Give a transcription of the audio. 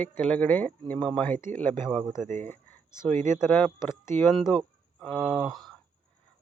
ಕೆಳಗಡೆ ನಿಮ್ಮ ಮಾಹಿತಿ ಲಭ್ಯವಾಗುತ್ತದೆ. ಸೊ ಇದೇ ಥರ ಪ್ರತಿಯೊಂದು.